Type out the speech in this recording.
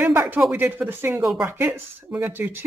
Going back to what we did for the single brackets, we're going to do